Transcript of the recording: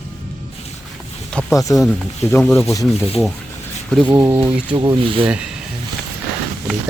텃밭은 이 정도로 보시면 되고, 그리고 이쪽은 이제 우리.